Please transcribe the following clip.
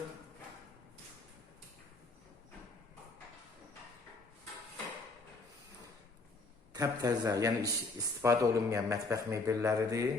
Təptəzə, yəni istifadə olunmayan mətbəx mebelləridir.